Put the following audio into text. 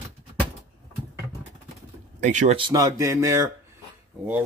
Make sure it's snugged in there. We'll